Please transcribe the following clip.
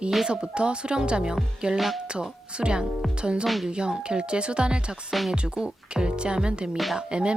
위에서부터 수령자명, 연락처, 수량, 전송 유형, 결제 수단을 작성해주고 결제하면 됩니다.